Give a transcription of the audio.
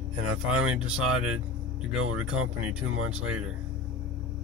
And I finally decided to go with a company 2 months later.